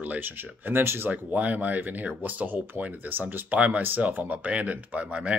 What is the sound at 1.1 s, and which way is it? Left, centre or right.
Speech, right.